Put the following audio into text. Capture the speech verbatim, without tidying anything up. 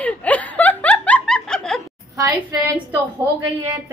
Hi friends, तो हो गई है।